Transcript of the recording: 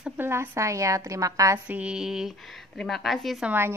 Sebelah saya. Terima kasih. Terima kasih semuanya.